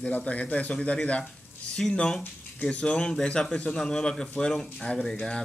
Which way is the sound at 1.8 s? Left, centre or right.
Centre.